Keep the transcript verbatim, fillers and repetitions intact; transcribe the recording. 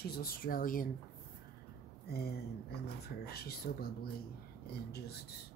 She's Australian, and I love her. She's so bubbly and just.